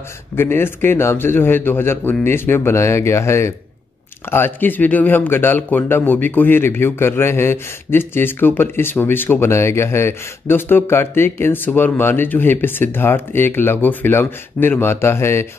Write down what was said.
गणेश के नाम से जो है 2019 में बनाया गया है। आज की इस वीडियो में हम गडालकोंडा मूवी को ही रिव्यू कर रहे हैं, जिस चीज़ के ऊपर इस मूवीज को बनाया गया है। दोस्तों कार्तिक एन सुब्रमण्यम जो है पे सिद्धार्थ एक लघु फिल्म निर्माता है।